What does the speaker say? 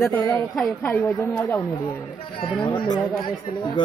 ଯେତେବେଳେ ଖାଇ ବଇଛନ୍ତି, ଆଉ ଯାଉନି ଏଠି। ସେଦିନ ମୁଁ ଲୁହା ବସିଥିଲି।